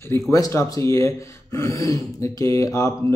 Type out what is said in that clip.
Request आपसे ये है कि आप।